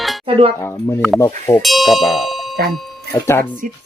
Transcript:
สะดวก มื้อนี้มาพบกับ อาจารย์ อาจารย์ ศักดิ์สิทธิ์